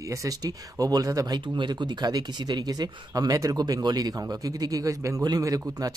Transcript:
SST, वो बोल रहा था भाई तू मेरे को दिखा दे किसी तरीके से, अब मैं तेरे को बंगाली दिखाऊंगा, क्योंकि देखिए गाइस बंगाली मेरे को उतना।